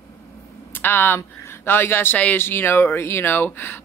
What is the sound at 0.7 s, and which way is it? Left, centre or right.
Speech, left.